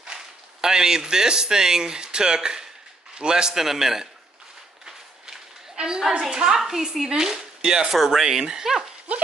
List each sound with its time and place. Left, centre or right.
0.0 s a man's voice: centre
4.8 s a sound: centre
6.3 s a man's voice: centre
7.9 s a man's voice: centre